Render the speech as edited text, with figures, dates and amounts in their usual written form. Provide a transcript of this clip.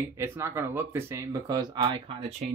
It's not going to look the same because I kind of changed.